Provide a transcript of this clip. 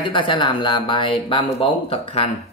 Chúng ta sẽ làm là bài 34 thực hành.